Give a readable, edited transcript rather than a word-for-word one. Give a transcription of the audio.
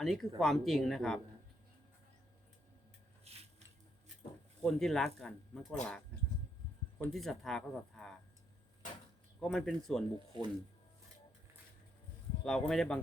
อันนี้คือความจริงนะครับ คนที่รักกันมันก็รักนะครับ คนที่ศรัทธาก็ศรัทธา ก็มันเป็นส่วนบุคคล เราก็ไม่ได้บัง